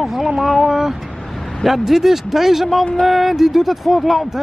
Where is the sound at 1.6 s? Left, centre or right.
Centre.